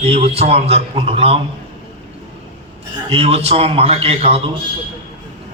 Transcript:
ఈ ఉత్సవం జరుపుకుంటున్నాం. ఈ ఉత్సవం మనకే కాదు.